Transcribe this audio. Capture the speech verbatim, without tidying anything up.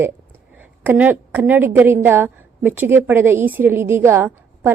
ಕನ್ನಡಿಗರಿಂದ ಮೆಚ್ಚುಗೆ ಪಡೆದ ಈ ಸೀರಿಯಲ್ ಇದೀಗ.